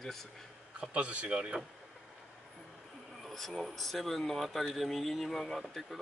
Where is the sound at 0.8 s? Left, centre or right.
Right.